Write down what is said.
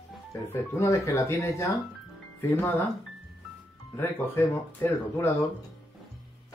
Perfecto. Una vez que la tienes ya firmada, recogemos el rotulador.